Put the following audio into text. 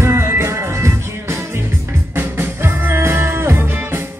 Got a hook in me. Oh.